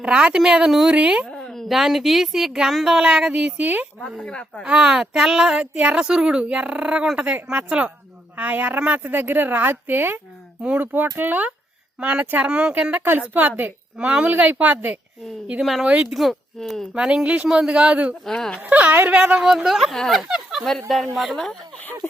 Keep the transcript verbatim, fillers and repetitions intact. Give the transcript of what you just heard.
రాతి మీద నూరి దాన్ని తీసి గంధంలాగా తీసి ఆ తెల్ల ఎర్ర సురుగుడు ఎర్రగా ఉంటది మచ్చలో, ఆ ఎర్ర మచ్చ దగ్గర రాస్తే మూడు పూటల్లో మన చర్మం కింద కలిసిపోద్ది, మామూలుగా అయిపోద్ది. ఇది మన వైద్యం, మన ఇంగ్లీష్ మందు కాదు, ఆయుర్వేదం మందు. మరి దాని మొదలు.